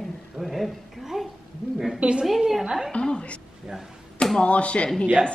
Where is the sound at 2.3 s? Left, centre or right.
Centre.